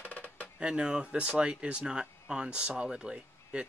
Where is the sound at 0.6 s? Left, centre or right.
Centre.